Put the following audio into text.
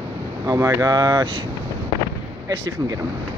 Oh my gosh. Let's see if we can get him.